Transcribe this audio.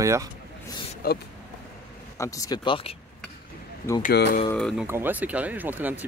Derrière, hop, un petit skatepark. Donc en vrai c'est carré, je m'entraîne un petit.